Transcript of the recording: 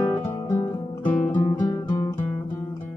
(no speech)